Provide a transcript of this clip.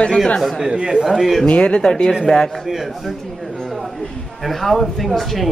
Nearly 30 years back. 30 years. And how have things changed?